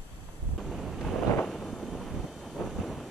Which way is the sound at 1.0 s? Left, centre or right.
Centre.